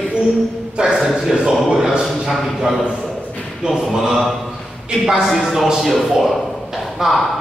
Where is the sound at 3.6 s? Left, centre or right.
Right.